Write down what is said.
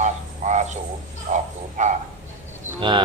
มา0ออก05